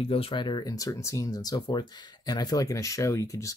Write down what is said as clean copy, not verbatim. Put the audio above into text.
Ghost Rider in certain scenes and so forth. And I feel like in a show, you could just